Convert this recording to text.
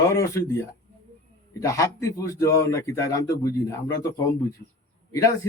রসি দিয়া এটা হাতি পুষ দেওয়া না কি তাই আমি তো বুঝি না, আমরা তো কম বুঝি। এটা।